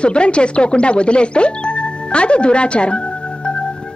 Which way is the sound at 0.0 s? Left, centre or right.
Left.